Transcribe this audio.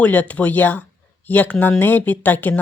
Воля Твоя, як на небі, так і на